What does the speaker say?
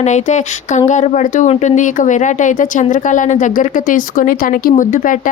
అయితే కంగారు పడుతూ ఉంటుంది. ఇక విరాట్ అయితే చంద్రకళని దగ్గరకు తీసుకుని తనకి ముద్దు.